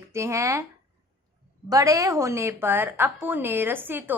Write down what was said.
देखते हैं, बड़े होने पर अप्पू ने रस्सी।